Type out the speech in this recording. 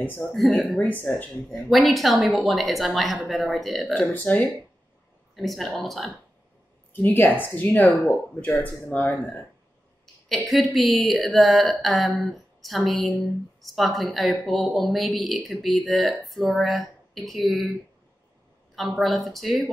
So I couldn't even research anything. When you tell me what one it is, I might have a better idea. But do you want me to tell you? Let me smell it one more time. Can you guess? Because you know what majority of them are in there. It could be the Thameen Sparkling Opal, or maybe it could be the Flora Iku Umbrella for Two.